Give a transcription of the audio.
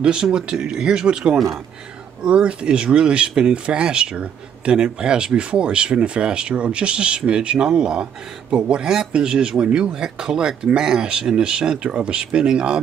Listen, here's what's going on. Earth is really spinning faster than it has before. It's spinning faster, or just a smidge, not a lot. But what happens is when you collect mass in the center of a spinning object,